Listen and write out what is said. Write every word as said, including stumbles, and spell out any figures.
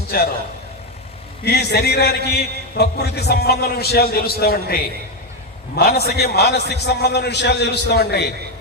సంచారం. ఈ శరీరానికి ప్రకృతి సంబంధం విషయాలు తెలుస్తామండి, మానసిక మానసిక సంబంధం విషయాలు తెలుస్తామండి.